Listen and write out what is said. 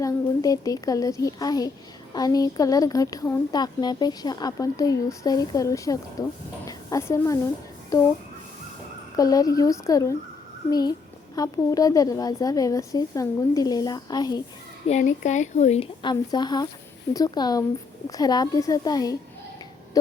रंगून देते, कलरही आहे आणि कलर घट होऊन टाकण्यापेक्षा आपण तो यूज तरी करू शकतो, असं म्हणून तो कलर यूज करून मी हा पुरा दरवाजा व्यवस्थित रंगून दिलेला आहे. याने काय होईल, आमचा हा जो खराब दिसत आहे. तो.